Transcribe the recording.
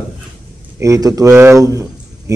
8 to 12.